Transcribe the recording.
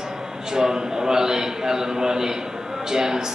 John Riley, Alan Riley, James.